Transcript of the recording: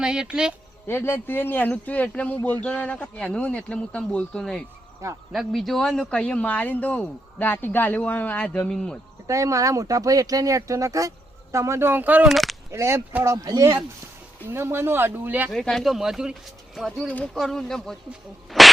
નહીં એટલે. એટલે તું એ નેનું છું એટલે હું બોલતો નહીં, નકર નેનું ને એટલે હું તને બોલતો નહીં. નક બીજો હોય ને તો કહીએ મારીને તો દાટી ગાલે હોય આ જમીનમાં જ. તો એ મારા મોટા ભાઈ એટલે નહીં અડતો, નકર તમે તો આમ કરો ને એટલે એમ પડો. અલે, એને મનો અડું લે, કારણ તો મજૂરી મજૂરી હું કરું ને મજૂરી.